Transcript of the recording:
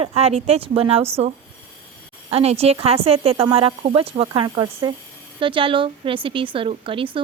આ રીતે જ બનાવશો અને જે ખાશે તે તમારા ખૂબ જ વખાણ કરશે. તો ચાલો રેસીપી શરૂ કરીશું.